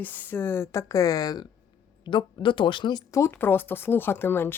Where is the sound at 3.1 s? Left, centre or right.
Left.